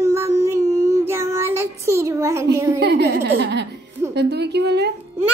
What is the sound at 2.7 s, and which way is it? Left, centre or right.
A woman's voice, right.